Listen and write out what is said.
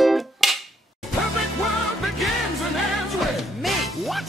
Perfect world begins and ends with me. What?